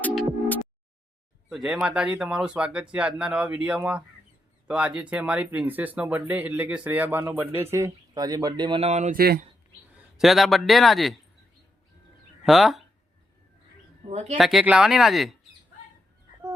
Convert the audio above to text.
તો જય માતાજી, તમારું સ્વાગત છે આજના નવા વિડીયોમાં. તો આજે છે મારી પ્રિન્સેસનો બર્થડે, એટલે કે શ્રેયાબાનો બર્થડે છે. તો આજે બર્થડે મનાવવાનું છે. શ્રેયા, તાર બર્થડે ને આજે? હા, તાર કેક લાવવાની ને આજે?